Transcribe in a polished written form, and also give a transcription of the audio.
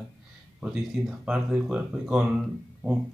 por distintas partes del cuerpo y con un